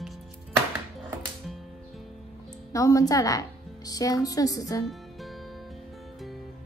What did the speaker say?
然后我们再来，先顺时针。